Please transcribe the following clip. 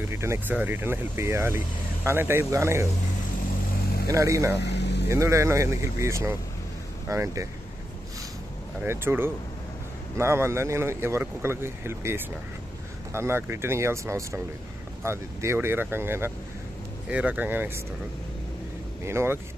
Return help చేయాలి అనే type గానే కాదు. నేను అడిగిన, ఎందుకు హెల్ప్ చేసినావు అని అంటే, అరే చూడు, నా మంద నేను ఎవరికొకరికి హెల్ప్ చేసిన అది నాకు రిటర్న్ ఇవ్వాల్సిన అవసరం లేదు. అది దేవుడు ఏ రకంగా ఇస్తాడు. నేను వాళ్ళకి.